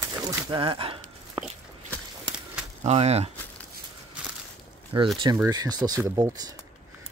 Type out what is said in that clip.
Look at that. Oh yeah. There are the timbers. You can still see the bolts.